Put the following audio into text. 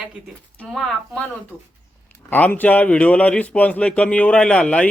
किती मग अपमान होतो. आमच्या व्हिडिओला रिस्पॉन्स लय कमी येऊ राहिला. लाईक.